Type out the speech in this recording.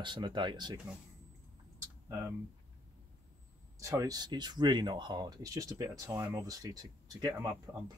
And a data signal. So it's really not hard. It's just a bit of time, obviously, to get them up.